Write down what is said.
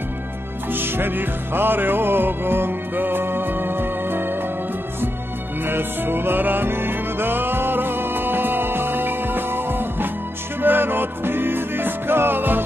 შენი ხარე ოღონდაც მე სულ არა მინდა რა ჩვენო თბილის ქალაქ.